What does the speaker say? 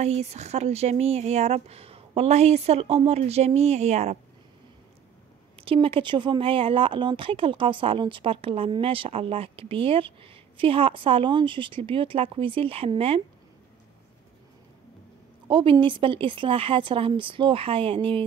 يسخر الجميع يا رب، والله يسر الأمور الجميع يا رب. كما كتشوفوا معايا على l'entrée كنلقاو صالون تبارك الله ما شاء الله كبير، فيها صالون، جوج البيوت، la cuisine، الحمام. وبالنسبة للاصلاحات راه مصلوحه، يعني.